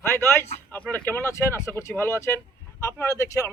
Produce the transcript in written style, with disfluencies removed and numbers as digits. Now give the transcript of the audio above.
Hi guys, আপনারা কেমন আছেন? আশা করছি ভালো আছেন। আপনারা দেখছেন।